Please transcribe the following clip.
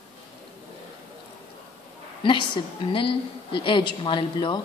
نحسب من ال edge مال ال block.